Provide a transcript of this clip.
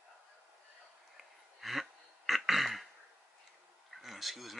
Excuse me.